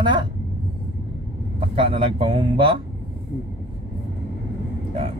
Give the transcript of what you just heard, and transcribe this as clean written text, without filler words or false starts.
Na. Taka na lang pamumba. Ya.